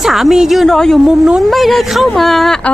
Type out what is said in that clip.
สามียืนรออยู่มุมนู้นไม่ได้เข้ามา